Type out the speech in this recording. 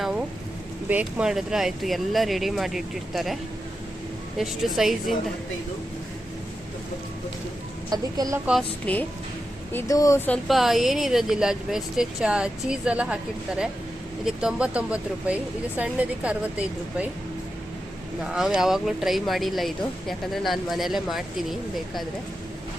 ನಾವು ಬೇಕ್ ಮಾಡಿದ್ರೆ ಆಯಿತು, ಎಲ್ಲ ರೆಡಿ ಮಾಡಿ ಇಟ್ಟಿರ್ತಾರೆ. ಎಷ್ಟು ಸೈಜಿಂದ ಅದಕ್ಕೆಲ್ಲ ಕಾಸ್ಟ್ಲಿ. ಇದು ಸ್ವಲ್ಪ ಏನಿರೋದಿಲ್ಲ, ಬೆಸ್ಟ್ ಚೀಸ್ ಎಲ್ಲ ಹಾಕಿರ್ತಾರೆ. ಇದಕ್ಕೆ 99 ರೂಪಾಯಿ, ಇದು ಸಣ್ಣದಕ್ಕೆ 65 ರೂಪಾಯಿ. ನಾವು ಯಾವಾಗಲೂ ಟ್ರೈ ಮಾಡಿಲ್ಲ ಇದು, ಯಾಕಂದರೆ ನಾನು ಮನೆಯಲ್ಲೇ ಮಾಡ್ತೀನಿ ಬೇಕಾದರೆ.